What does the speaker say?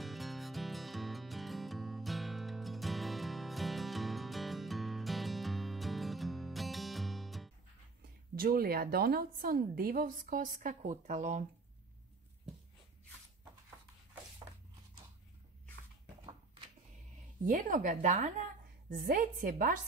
Julia Donaldson, Divovsko skakutalo. Jednoga dana zec je baš